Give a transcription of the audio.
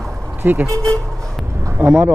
ঠিক আছে। আমার।